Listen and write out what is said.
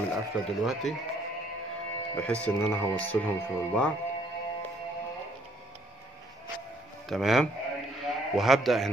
قفلة دلوقتي بحيث ان أنا هوصلهم في بعض. تمام. وهبدأ.